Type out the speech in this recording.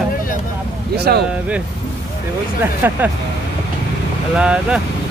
Isaw. Grabe. Tibog na. Wala na.